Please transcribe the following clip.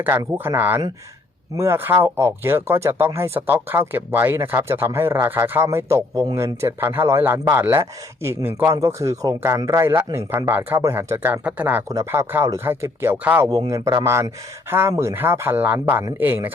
การคู่ขนาน เมื่อข้าวออกเยอะก็จะต้องให้สต็อกข้าวเก็บไว้นะครับ จะทำให้ราคาข้าวไม่ตกวงเงิน 7,500 ล้านบาท และอีกหนึ่งก้อนก็คือโครงการไร่ละ 1,000 บาทค่าบริหารจัดการพัฒนาคุณภาพข้าวหรือค่าเก็บเกี่ยวข้าววงเงินประมาณ 55,000 ล้านบาทนั่นเองนะ